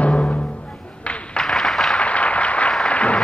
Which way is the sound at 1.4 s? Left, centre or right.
Centre.